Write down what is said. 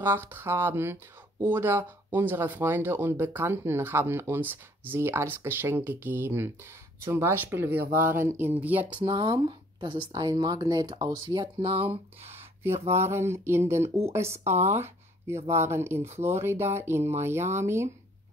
Haben oder unsere Freunde und Bekannten haben uns sie als Geschenk gegeben. Zum Beispiel, wir waren in Vietnam, das ist ein Magnet aus Vietnam. Wir waren in den USA, wir waren in Florida, in Miami.